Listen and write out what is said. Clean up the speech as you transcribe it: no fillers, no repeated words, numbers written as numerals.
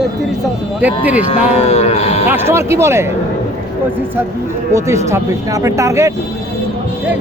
33 না? কাস্টমার কি বলে? 25-26। 25-26 না? আপনার টার্গেট?